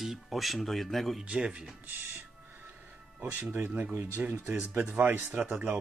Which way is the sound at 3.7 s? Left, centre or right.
Right.